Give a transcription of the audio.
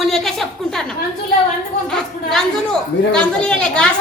నీకే చెప్పుకుంటాను. గంజులు గంజులు ఇయ్యలే.